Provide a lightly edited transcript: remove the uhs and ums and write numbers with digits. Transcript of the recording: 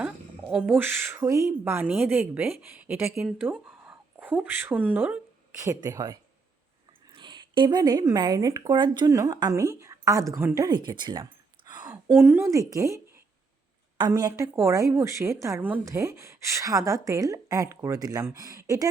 অবশ্যই বানিয়ে দেখবে, এটা কিন্তু খুব সুন্দর খেতে হয়। এবারে ম্যারিনেট করার জন্য আমি আধ ঘন্টা রেখেছিলাম। অন্যদিকে আমি একটা কড়াই বসিয়ে তার মধ্যে সাদা তেল অ্যাড করে দিলাম। এটা।